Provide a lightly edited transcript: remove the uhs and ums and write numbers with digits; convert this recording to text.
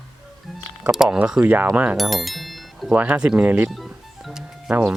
กระป๋องก็คือยาวมากนะครับผม 650มิลลิลิตร นะครับผม